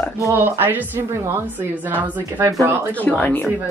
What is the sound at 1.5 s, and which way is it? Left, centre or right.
Speech, right.